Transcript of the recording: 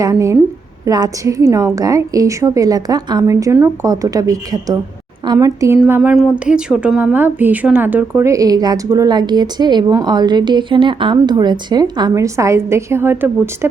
জানেন রাজশাহী, নওগাঁ এইসব এলাকা আমের জন্য কতটা বিখ্যাত। আমার তিন মামার মধ্যে ছোট মামা ভীষণ আদর করে এই গাছগুলো লাগিয়েছে এবং অলরেডি এখানে আম ধরেছে। আমের সাইজ দেখে হয়তো বুঝতে